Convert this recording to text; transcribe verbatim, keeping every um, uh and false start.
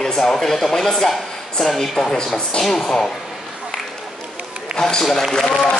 皆さんお分かりだと思いますが、さらにいっぽん増やします。きゅうほん。拍手がないんでやめます。